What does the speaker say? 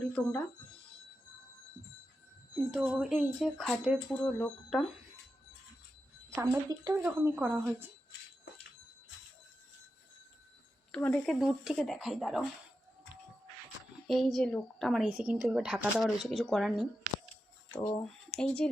তোমরা। তো এই যে খাটের পুরো লোকটা, সামনের দিকটাও এরকমই করা হয়েছে। তোমাদেরকে দূর থেকে দেখাই, দাঁড়াও। এই যে লোকটা, আমার এসি কিন্তু এভাবে ঢাকা দেওয়া রয়েছে, কিছু করার নেই। তো এই যে।